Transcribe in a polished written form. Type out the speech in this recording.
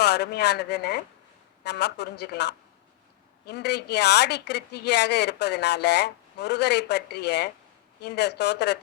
அருமையானதுன்னு நம்ம புரிஞ்சுக்கலாம். இன்றைக்கு ஆடி கிருத்திகையாக இருப்பதனால முருகரை பற்றிய இந்த ஸ்தோத்திரத்தை.